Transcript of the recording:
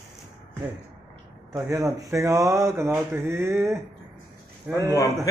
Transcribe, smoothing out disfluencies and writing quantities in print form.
Hei tah hian an thleng a ka naute hi. A nuam.